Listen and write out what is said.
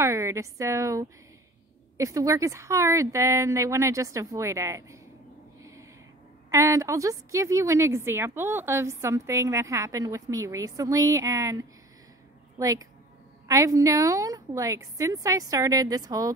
So if the work is hard, then they want to just avoid it. And I'll just give you an example of something that happened with me recently. And like, I've known, like, since I started this whole